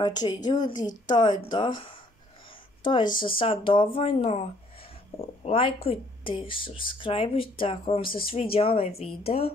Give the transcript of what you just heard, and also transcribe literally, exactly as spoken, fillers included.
Znači, ljudi, to je do... To je za sad dovoljno. Lajkujte i subscribeujte ako vam se sviđa ovaj video.